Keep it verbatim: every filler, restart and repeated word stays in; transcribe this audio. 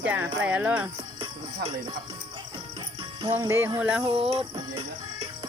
จ้าไปแล้ว ทุกท่านเลยนะครับ ห่วงเดฮูลาฮูป เยอะ